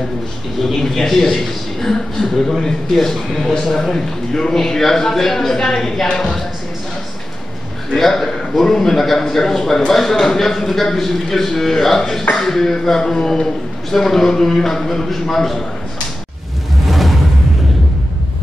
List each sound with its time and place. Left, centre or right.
0.7 s a man's voice: centre
3.9 s a man's voice: centre
7.9 s a man's voice: centre
16.8 s music: centre